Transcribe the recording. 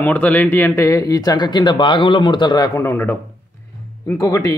ముడతలు ఏంటి అంటే ఈ చంక కింద భాగంలో ముడతలు రాకుండా ఉండడం. ఇంకొకటి.